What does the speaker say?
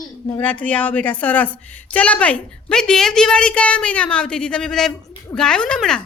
નવરાત્રી આવો બેટા, સરસ. ચલો ભાઈ, દેવ દિવાળી કયા મહિનામાં આવતી હતી? તમે બધા ગાયું ને હમણાં?